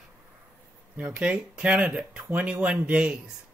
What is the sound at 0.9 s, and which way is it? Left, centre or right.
Speech, centre.